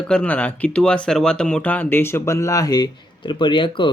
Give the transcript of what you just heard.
करणारा कितवा सर्वात मोठा देश बनला आहे? तर पर्याय क.